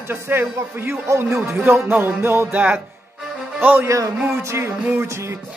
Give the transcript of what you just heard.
Just say what for you, oh no, you don't know that. Oh yeah, Muji, Muji.